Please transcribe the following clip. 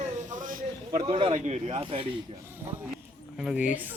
അപ്പുറത്തൂടെ ഇറങ്ങി വരും, ആ സൈഡിൽ. കണ്ടോ ഗെയ്സ്.